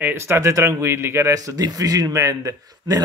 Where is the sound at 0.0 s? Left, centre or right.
Right.